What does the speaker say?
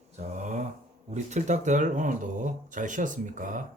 자, 우리 틀딱들 오늘도 잘 쉬었습니까?